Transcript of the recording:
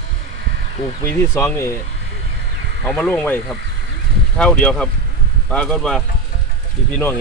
ปลูกปีที่สองนี่ เอามาลงไว้ครับ ข้าวเดียวครับ ปรากฏว่า ที่พี่น้อง